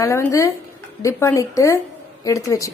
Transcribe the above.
அதில் வந்து டிப் பண்ணிக்கிட்டு எடுத்து வச்சு.